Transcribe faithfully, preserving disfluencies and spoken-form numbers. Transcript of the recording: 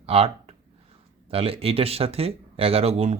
আট। তাহলে এইটার সাথে এগারো গুণ।